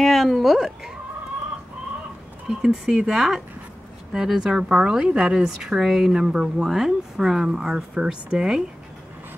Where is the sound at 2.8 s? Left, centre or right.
Centre.